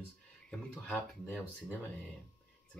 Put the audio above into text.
É muito rápido, né? O cinema é. Você